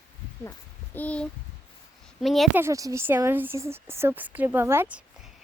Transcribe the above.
No i mnie też oczywiście możecie subskrybować.